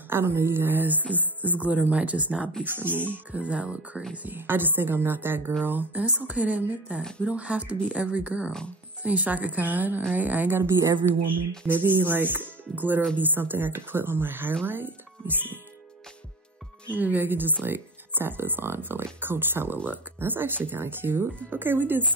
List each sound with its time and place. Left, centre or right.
0.1 s speech: right
2.6 s speech: right
3.3 s a woman's voice: right
4.2 s a woman's voice: right
7.0 s speech: centre
7.2 s a woman's voice: right
10.7 s speech: right
11.6 s speech: right
16.9 s speech: right